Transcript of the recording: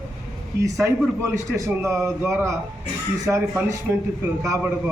ఈ cyber police station ద్వారా ఈసారి పనిష్మెంట్.